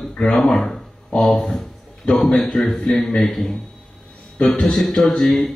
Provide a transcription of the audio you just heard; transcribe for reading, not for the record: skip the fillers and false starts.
Grammar of documentary film making. তথ্যচিত্ৰৰ যি।